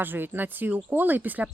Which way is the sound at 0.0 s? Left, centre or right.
Right.